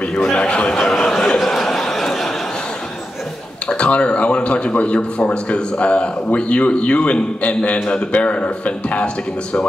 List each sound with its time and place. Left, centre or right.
0.1 s chuckle: centre
0.7 s a sound: centre
3.6 s speech: left